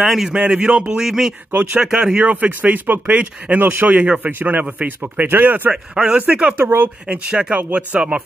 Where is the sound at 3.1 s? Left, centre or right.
Right.